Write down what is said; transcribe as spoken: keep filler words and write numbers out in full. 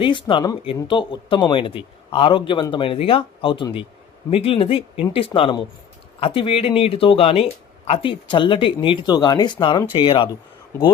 స్నానం ఎంతో ఉత్తమమైనది, ఆరోగ్యవంతమైనదిగా అవుతుంది. మిగిలినది ఇంటి స్నానము. అతి వేడి నీటితో కానీ అతి చల్లటి నీటితో కానీ స్నానం చేయరాదు. గో.